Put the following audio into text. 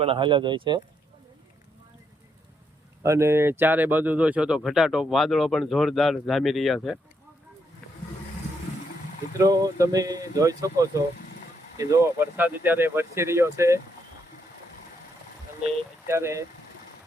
પણ હાલ્યા જાય છે અને ચારે બાજુ જોશો તો ઘટાટોપ વાદળો પણ જોરદાર જામી રહ્યા છે. મિત્રો, તમે જોઈ શકો છો કે જો વરસાદ અત્યારે વરસી રહ્યો છે અને અત્યારે.